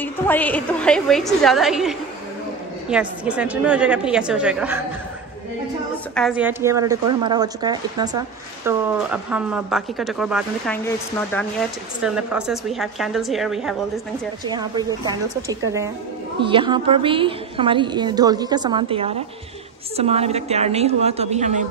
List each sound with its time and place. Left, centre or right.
0.0 s speech: centre
6.1 s speech: centre
12.0 s speech: centre
14.4 s a woman's voice: centre